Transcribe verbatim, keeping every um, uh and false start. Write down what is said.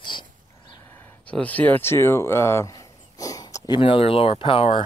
So the C O two, uh, even though they're lower power,